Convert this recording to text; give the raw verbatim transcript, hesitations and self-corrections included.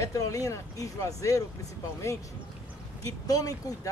Petrolina e Juazeiro principalmente, que tomem cuidado.